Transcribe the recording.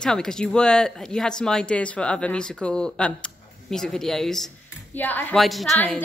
Tell me, because you had some ideas for other music videos. Yeah, I had Why did you change?